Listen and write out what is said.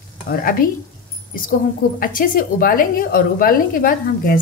और अभी इसको हम खूब अच्छे से उबालेंगे और उबालने के बाद हम गैस।